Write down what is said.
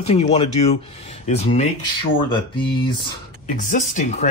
The thing you want to do is make sure that these existing